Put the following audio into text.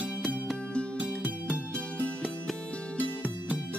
(no speech)